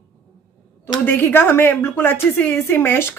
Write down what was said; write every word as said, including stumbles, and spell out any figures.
तो देखिएगा हमें बिल्कुल अच्छे से इसे मैश।